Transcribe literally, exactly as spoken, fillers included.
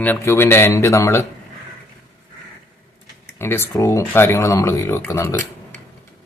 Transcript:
Inner ട്യൂബിന്റെ end നമ്മൾ അതിന്റെ സ്ക്രൂവും കാര്യങ്ങളും നമ്മൾ കയ്യിൽ വെക്കുന്നുണ്ട്.